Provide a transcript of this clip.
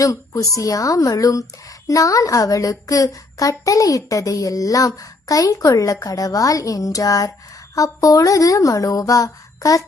புசியாமலும் நான் அவளுக்கு கட்டளையிட்டதையெல்லாம் கை கொள்ள கடவாள் என்றார். அப்பொழுது மனோவா,